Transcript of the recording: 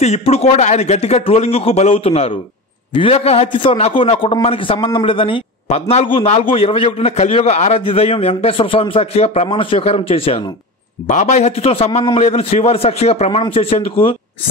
ఇప్పుడు కూడా ఆయన గట్టిగా ట్రోలింగుకు బలవుతున్నారు. వివేక హత్యతో నాకు నా కుటుంబానికి సంబంధం లేదని 14/4/21 కలియుగ ఆరాధ్య దైవం వెంకటేశ్వర స్వామి సాక్షిగా ప్రమాణ స్వీకారం చేశాను. బాబాయ్ హత్యతో సంబంధం లేదని శ్రీవారి సాక్షిగా ప్రమాణం చేసేందుకు.